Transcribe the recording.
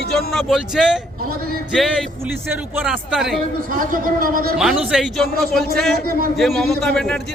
এই জন্য বলছে যে এই পুলিশের উপর আস্থা নেই মানুষ, এই জন্য বলছে যে মমতা ব্যানার্জির।